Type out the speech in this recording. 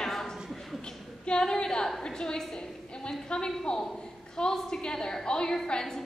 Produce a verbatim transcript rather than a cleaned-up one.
Gather it up, rejoicing, and when coming home, calls together all your friends and